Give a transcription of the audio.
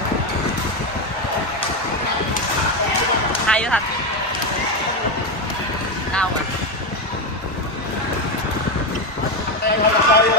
Hai vô Thành. Đau rồi.